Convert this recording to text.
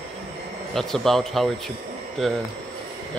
That's about how it should.